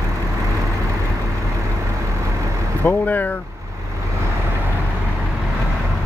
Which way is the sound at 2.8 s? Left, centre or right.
Left.